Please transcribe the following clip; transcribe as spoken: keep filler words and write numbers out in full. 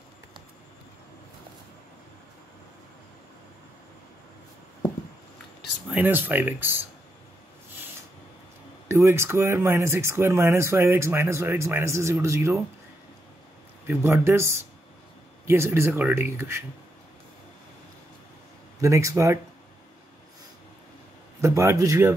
It is minus five x. two x square minus x square minus five x minus five x minus is equal to zero. We've got this. Yes, it is a quadratic equation. The next part, the part which we have